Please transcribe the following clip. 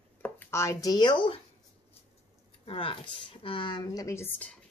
Ideal. All right, let me just